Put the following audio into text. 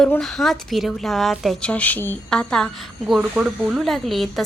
करून हात फिरवला, त्याच्याशी आता गोड गोड बोलू लागले.